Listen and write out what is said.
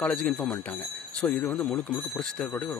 காலேஜுக்கு இன்ஃபார்ம் பண்ணிட்டாங்க. ஸோ இது வந்து முழுக்க முழுக்க புரட்சித் தலைவருடைய ஒரு